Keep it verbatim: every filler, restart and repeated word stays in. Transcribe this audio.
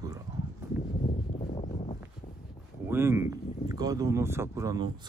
ご縁起、帝の桜の。